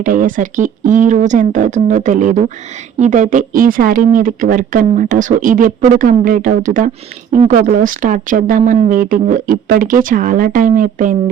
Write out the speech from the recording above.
అయ్యేసరికి ఈ రోజు ఎంత అవుతుందో తెలియదు. ఇదైతే ఈ శారీ మీదకి వర్క్ అనమాట. సో ఇది ఎప్పుడు కంప్లీట్ అవుతుందా, ఇంకో బ్లౌజ్ స్టార్ట్ చేద్దామని వెయిటింగ్. ఇప్పటికే చాలా టైం అయిపోయింది.